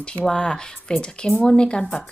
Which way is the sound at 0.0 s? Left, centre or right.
Centre.